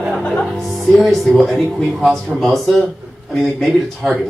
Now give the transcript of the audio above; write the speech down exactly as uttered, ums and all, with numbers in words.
Seriously, will any queen cross Hermosa? I mean, like, maybe to Target.